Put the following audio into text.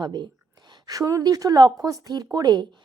হবে। সুনির্দিষ্ট লক্ষ্য স্থির করে।